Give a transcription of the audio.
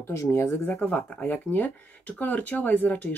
To żmija zygzakowata, a jak nie, czy kolor ciała jest raczej